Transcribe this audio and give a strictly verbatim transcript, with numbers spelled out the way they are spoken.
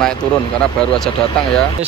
Naik turun karena baru aja datang ya. Ini.